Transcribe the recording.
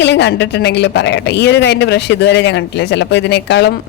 കണ്ടിട്ടുണ്ടെങ്കിൽ പറയാം കേട്ടോ. ഈ ഒരു കൈൻഡ് ബ്രഷ് ഇതുവരെ ഞാൻ കണ്ടിട്ടില്ല. ചിലപ്പോൾ ഇതിനേക്കാളും